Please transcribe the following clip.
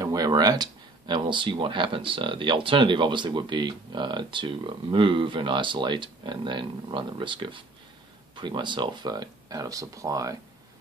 And where we're at, and we'll see what happens. The alternative obviously would be to move and isolate and then run the risk of putting myself out of supply.